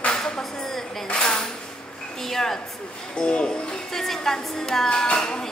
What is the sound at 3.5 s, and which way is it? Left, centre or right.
A woman's voice, centre.